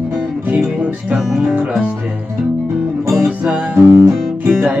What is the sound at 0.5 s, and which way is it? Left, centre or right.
Music, centre.